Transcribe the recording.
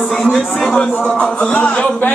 See, this shit was a lot.